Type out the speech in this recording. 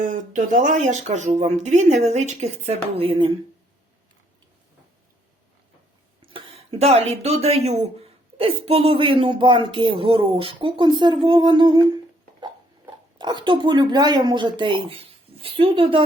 Додала, я ж кажу вам, дві невеличких цибулини. Далі додаю десь половину банки горошку консервованого. А хто полюбляє, можете і всю додати.